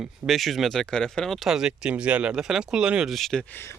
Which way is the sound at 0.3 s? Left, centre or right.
Centre.